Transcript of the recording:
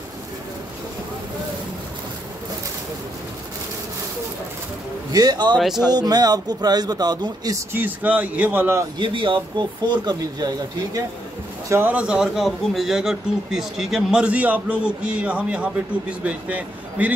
ये आपको मैं आपको प्राइस बता दूं इस चीज़ का, ये वाला ये भी आपको 4 का मिल जाएगा, ठीक है। 4000 का आपको मिल जाएगा 2 पीस, ठीक है। मर्जी आप लोगों की, हम यहाँ पे 2 पीस बेचते हैं। मेरी।